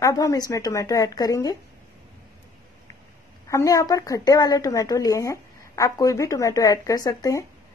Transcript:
अब हम इसमें टोमेटो ऐड करेंगे। हमने यहाँ पर खट्टे वाले टोमेटो लिए हैं, आप कोई भी टोमेटो ऐड कर सकते हैं।